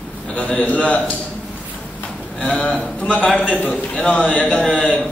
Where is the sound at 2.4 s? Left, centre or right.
Left.